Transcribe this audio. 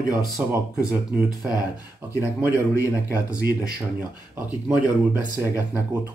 Magyar szavak között nőtt fel, akinek magyarul énekelt az édesanyja, akik magyarul beszélgetnek otthon.